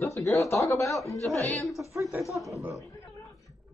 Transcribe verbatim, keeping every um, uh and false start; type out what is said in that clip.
That's what girls talk about in Japan. What the freak they talking about?